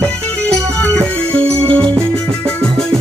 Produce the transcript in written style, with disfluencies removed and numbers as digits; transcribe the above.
(no speech)